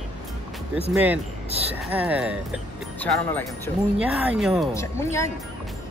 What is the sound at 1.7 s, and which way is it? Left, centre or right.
Speech, centre.